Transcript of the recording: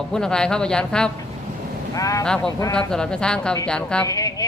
อบคุณอะไรครับอาจารย์ครับ ครับ ครับขอบคุณครับสำหรับแนวทางครับอาจารย์ครับ เฮง